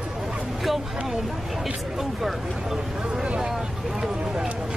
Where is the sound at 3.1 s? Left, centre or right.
Centre.